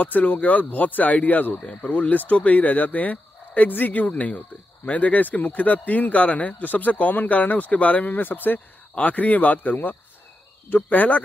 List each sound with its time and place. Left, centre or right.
0.0 s speech: left
1.6 s speech: left
1.9 s speech: left
8.9 s speech: left